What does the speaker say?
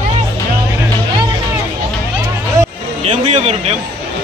टेम कई है टेम?